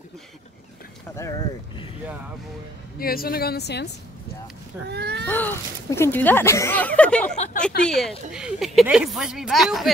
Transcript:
That hurt. Yeah, I'm aware. You guys want to go in the sands? Yeah. Sure. We can do that? Idiot. They pushed me back.